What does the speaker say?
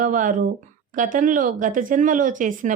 వారు గతంలో గత జన్మలో చేసిన.